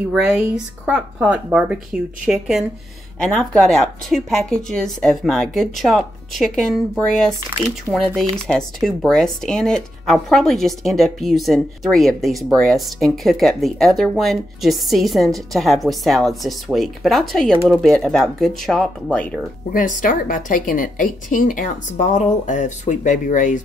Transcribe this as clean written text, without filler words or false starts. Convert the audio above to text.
Ray's Crock Pot Barbecue Chicken, and I've got out two packages of my Goodchop chicken breast. Each one of these has two breasts in it. I'll probably just end up using three of these breasts and cook up the other one just seasoned to have with salads this week. But I'll tell you a little bit about Goodchop later. We're going to start by taking an 18-ounce bottle of Sweet Baby Ray's